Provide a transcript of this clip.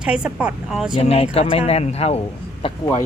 ใช้ spot เอาใช่ไหม ยังไงก็ไม่ คะ แน่นเท่าตะกั่ว